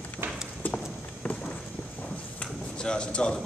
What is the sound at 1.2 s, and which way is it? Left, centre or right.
Walk, left.